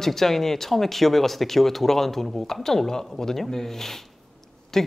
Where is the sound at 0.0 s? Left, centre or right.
Centre.